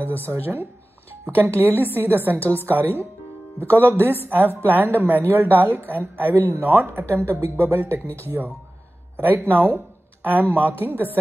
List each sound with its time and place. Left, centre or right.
0.3 s a woman's voice: right
7.2 s a woman's voice: right